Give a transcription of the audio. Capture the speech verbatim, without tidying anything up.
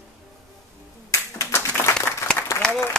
Bravo.